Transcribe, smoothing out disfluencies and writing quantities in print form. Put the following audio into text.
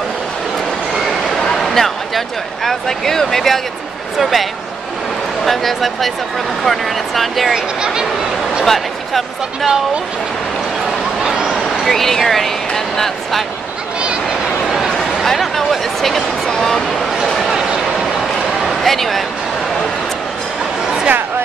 No, I don't do it. I was like, ooh, maybe I'll get some fruit sorbet. There's a place over in the corner and it's non-dairy. But I keep telling myself, no, you're eating already, and that's fine. I don't know what is taking them so long. Anyway, it's got